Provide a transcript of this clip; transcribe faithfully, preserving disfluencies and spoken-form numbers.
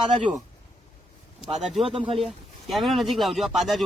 પાદા જુઓ, પાદા જુઓ તમે ખાલી. આ કેમેરો નજીક લાવજો, આ પાદા જુઓ.